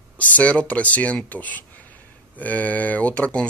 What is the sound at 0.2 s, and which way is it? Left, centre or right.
Speech, left.